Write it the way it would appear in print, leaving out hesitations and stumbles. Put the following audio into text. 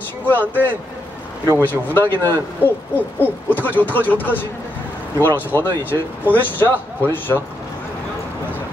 친구야 안 돼! 이러고 이제 운학이는 오! 오! 오! 어떡하지 어떡하지 어떡하지? 이거랑 저는 이제 보내주자. 보내주자.